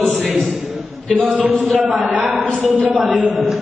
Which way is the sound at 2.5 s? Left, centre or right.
Right.